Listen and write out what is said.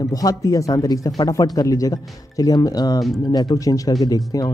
बहुत ही आसान तरीके से फटाफट कर लीजिएगा। चलिए हम नेटवर्क चेंज करके देखते हैं।